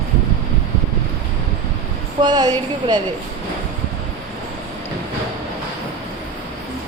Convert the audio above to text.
போதும், அது இடிக்கக்கூடாது.